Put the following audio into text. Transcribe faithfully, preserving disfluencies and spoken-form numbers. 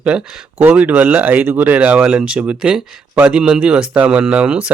Covid వల్ల ఐదుగురే రావాలని చెబితే పది మంది వస్తామన్నాము.